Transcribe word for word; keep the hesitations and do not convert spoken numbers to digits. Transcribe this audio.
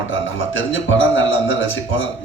மாட்டோம். நம்ம தெரிஞ்ச படம் நல்லா இருந்தால் ரசிப்போம்.